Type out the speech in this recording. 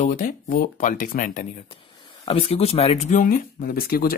होते हैं वो पॉलिटिक्स में एंटर नहीं करते। अब इसके कुछ मेरिट्स भी होंगे, मतलब इसके कुछ।